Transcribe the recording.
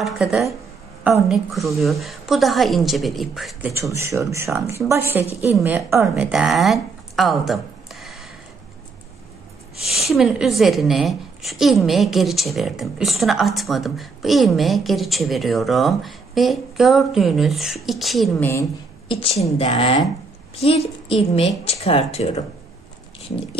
Arkada örnek kuruluyor. Bu daha ince bir iple çalışıyorum şu an. Şimdi baştaki ilmeği örmeden aldım. Şimin üzerine şu ilmeği geri çevirdim. Üstüne atmadım. Bu ilmeği geri çeviriyorum ve gördüğünüz şu iki ilmeğin içinden bir ilmek çıkartıyorum. Şimdi.